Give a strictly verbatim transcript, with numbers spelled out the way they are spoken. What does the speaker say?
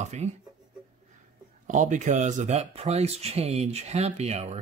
All because of that price change happy hour.